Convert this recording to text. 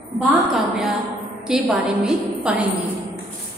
बाकाव्या के बारे में पढ़ेंगे।